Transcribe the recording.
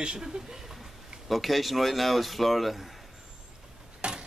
Location right now is Florida.